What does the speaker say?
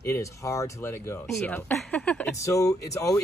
It is hard to let it go. So it's always.